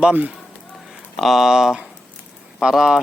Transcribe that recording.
Bam. Para.